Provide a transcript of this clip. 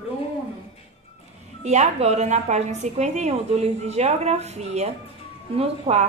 Bruno. E agora, na página 51 do livro de Geografia, no